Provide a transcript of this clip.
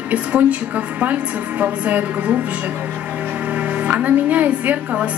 Из кончиков пальцев ползает глубже, а на меня из зеркала.